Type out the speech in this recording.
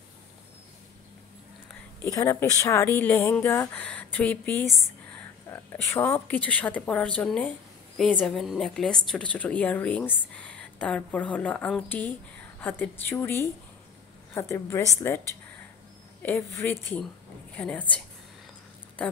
এখানে আপনি sari, lehenga, three piece সব কিছুর সাথে পরার জন্যে পেয়ে যাবেন। নেকলেস, ছোট ছোট ইয়াররিংস, তারপর হলো আংটি, হাতের চুড়ি, হাতের ব্রেসলেট, এভরিথিং এখানে আছে।